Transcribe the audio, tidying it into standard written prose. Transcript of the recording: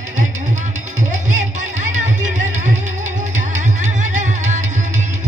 ગઢમાં પોતે પધાર્યા પીર રણુજાના રાજવી.